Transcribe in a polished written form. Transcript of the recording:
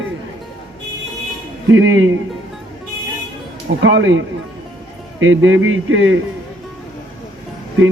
তিনি অকালে এই দেবীকে।